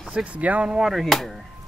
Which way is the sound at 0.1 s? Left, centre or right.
Centre.